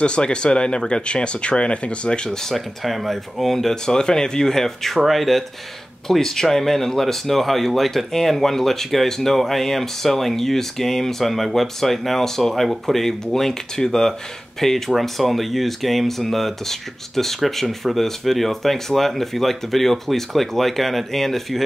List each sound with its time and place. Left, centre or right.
0.0 s speech: left
2.4 s speech: centre
6.0 s speech: centre
14.9 s speech: centre